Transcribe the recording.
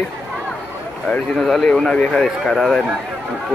A ver si nos sale una vieja descarada en